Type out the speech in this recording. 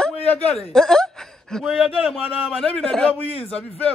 Weyagale. Weyagale mwana w'abaana, bino ebyobuyinza bive.